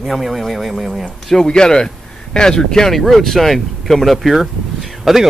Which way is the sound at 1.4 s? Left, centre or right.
Centre.